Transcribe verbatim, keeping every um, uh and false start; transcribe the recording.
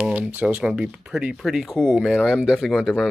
Um, so it's gonna be pretty, pretty cool, man. I am definitely going to run.